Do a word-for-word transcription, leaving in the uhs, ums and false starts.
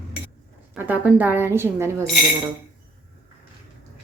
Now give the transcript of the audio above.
आता आपण डाळ आणि शेंगदाणे भाजून घेणार आहोत.